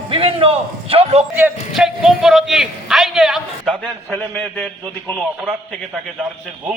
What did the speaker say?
বিভিন্ন লোকদের সেই গুম বিরোধী আইনে তাদের ছেলে মেয়েদের যদি কোনো অপরাধ থেকে থাকে, যাদের গুম।